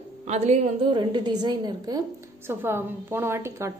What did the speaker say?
அதுலேயும் வந்து ரெண்டு டிசைன் இருக்குது. ஸோ போன வாட்டி.